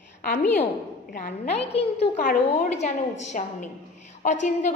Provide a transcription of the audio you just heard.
আমিও। রান্নায় কিন্তু কারোর যেন উৎসাহ নেই। অচিন্ত্য।